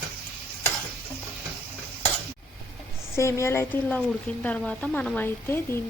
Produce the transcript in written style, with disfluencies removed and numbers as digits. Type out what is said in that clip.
సేమియాలు అయితే ఇలా ఉడికిన తర్వాత మనమైతే దీన్ని